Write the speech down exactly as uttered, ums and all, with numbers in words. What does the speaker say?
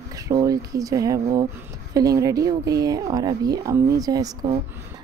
Role की जो है वो फिलिंग रेडी हो गई है और अब ये अम्मी जो है इसको।